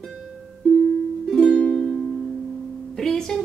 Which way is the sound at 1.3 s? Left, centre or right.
Centre.